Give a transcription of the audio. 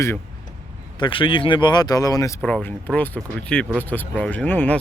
Так що їх небагато, але вони справжні. Просто круті, просто справжні. Ну, у нас.